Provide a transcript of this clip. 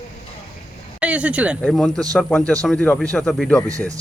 এসেছিলেন? এই মন্তেশ্বর পঞ্চায়েত সমিতির অফিসে অর্থাৎ বিডিও অফিসে এসেছি।